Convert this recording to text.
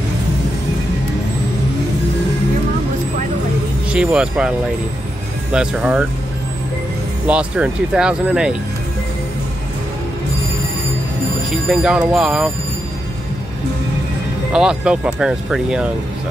Your mom was quite a lady. She was quite a lady. Bless her heart. Lost her in 2008. But she's been gone a while. I lost both my parents pretty young, so.